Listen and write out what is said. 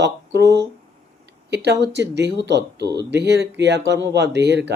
চক্র এটা হচ্ছে দেহতত্ত্ব, দেহের ক্রিয়াকর্ম বা দেহের কাজ।